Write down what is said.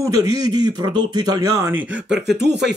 Deridi i prodotti italiani, perché tu fai